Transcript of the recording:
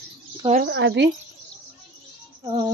पर अभी।